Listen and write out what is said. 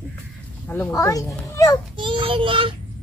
നല്ല മുഴുത്ത മീനാണ്.